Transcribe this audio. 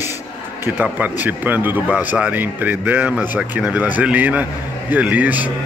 Que está participando do Bazar Empredamas aqui na Vila Zelina, e Elis.